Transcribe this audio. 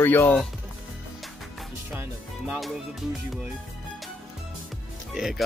Y'all? Just trying to not live the bougie life. Yeah,